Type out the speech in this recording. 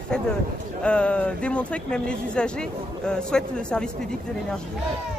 Fait de démontrer que même les usagers souhaitent le service public de l'énergie.